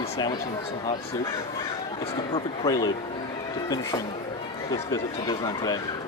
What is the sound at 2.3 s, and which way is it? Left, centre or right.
Speech, centre.